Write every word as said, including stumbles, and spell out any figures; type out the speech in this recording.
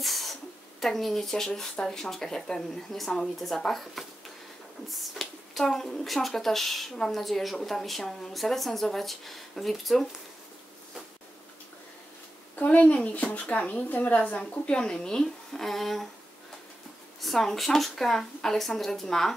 Tak mnie nie cieszy w starych książkach jak ten niesamowity zapach. Więc tą książkę też mam nadzieję, że uda mi się zrecenzować w lipcu. Kolejnymi książkami, tym razem kupionymi, są książka Aleksandra Dumas.